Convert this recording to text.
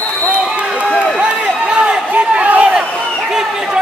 Run it, run it, keep it, Jordan. Keep it, Jordan.